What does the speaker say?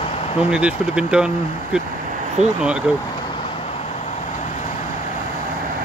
Normally this would have been done a good fortnight ago.